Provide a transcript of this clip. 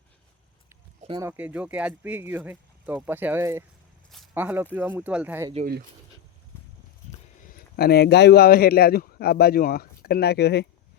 ખૂણો કે જો કે આજ પી ગયો છે, તો પછી હવે પહાલો પીવા મુતવાલ થાય, જોઈ લો. અને ગાયું આવે છે એટલે આજુ આ બાજુ હા કરી નાખ્યો છે.